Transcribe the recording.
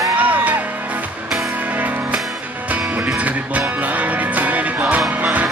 วันนี้เธอได้บอกลาวันนี้เธอได้บอกมา